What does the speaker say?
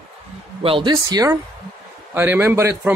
Well, this here, I remember it from